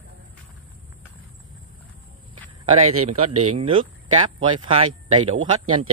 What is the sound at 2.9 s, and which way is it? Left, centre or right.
Speech, right.